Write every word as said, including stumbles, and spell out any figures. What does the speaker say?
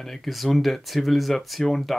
Eine gesunde Zivilisation.